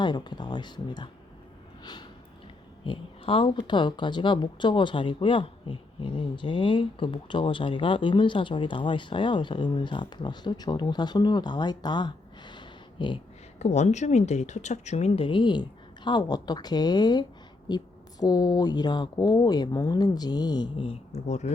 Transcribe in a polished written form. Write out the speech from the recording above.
이렇게 나와 있습니다. 예, how부터 여기까지가 목적어 자리고요. 예, 얘는 이제 그 목적어 자리가 의문사절이 나와 있어요. 그래서 의문사 플러스 주어 동사 순으로 나와 있다. 예, 그 원주민들이, 토착 주민들이 how 어떻게 입고 일하고 예, 먹는지 예, 이거를.